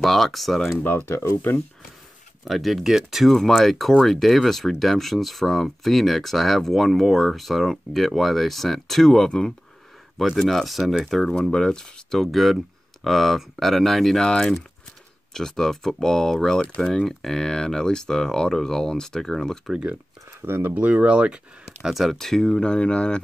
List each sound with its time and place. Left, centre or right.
0.0 s speech: centre
1.0 s speech: left
2.4 s speech: centre
3.3 s speech: centre
11.3 s speech: centre
12.2 s speech: centre
20.4 s speech: right
20.7 s speech: right
22.0 s speech: centre